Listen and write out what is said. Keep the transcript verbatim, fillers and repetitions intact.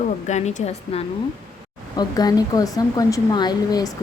ఉగ్గాని చేస్తున్నాను. ఉగ్గాని కోసం కొంచెం ఆయిల్ వేసుకు.